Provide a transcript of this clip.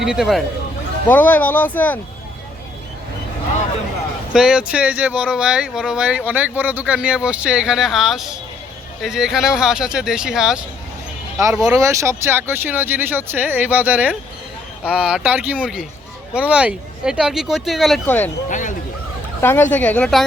নিতে পারেন। বড় ভাই ভালো আছেন? তো এই হচ্ছে এই যে বড় ভাই, বড় ভাই অনেক বড় দোকান নিয়ে বসছে। এখানে হাঁস, এই যে এখানেও হাঁস আছে, দেশি হাঁস। আর বড় ভাই সবচেয়ে আকর্ষণীয় জিনিস হচ্ছে এই বাজারের টার্কি মুরগি। বড় ভাই, এই টার্কি কই থেকে কালেক্ট করেন? টাঙ্গাইল থেকে। এগুলো।